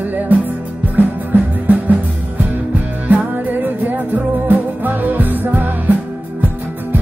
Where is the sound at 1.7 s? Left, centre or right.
Right.